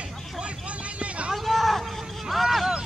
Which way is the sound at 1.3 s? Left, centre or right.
Centre.